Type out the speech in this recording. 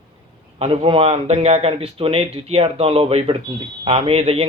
అనుపమ అందంగా కనిపిస్తూనే ద్వితీయార్థంలో భయపెడుతుంది. ఆమె దయ్యం.